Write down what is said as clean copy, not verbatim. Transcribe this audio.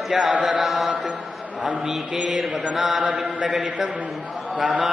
ఆదరాత్ వాల్మీకేర్వదనారవిందగళితం.